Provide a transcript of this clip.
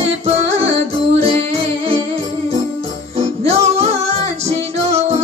Pădure, 9 ani și 9.